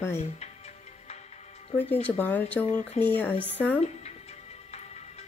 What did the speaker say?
ប៉ៃរួចយើងច្របល់ចូលគ្នាឲ្យសព្វ។